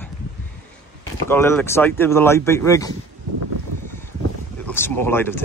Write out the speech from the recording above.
Got a little excited with the live bait rig. Little small light of